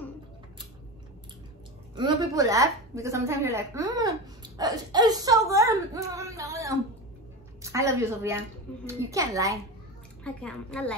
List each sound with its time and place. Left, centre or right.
2.0 s a woman's voice: centre
10.2 s a woman's voice: centre